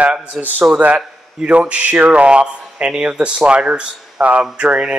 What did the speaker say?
Battens is so that you don't shear off any of the sliders during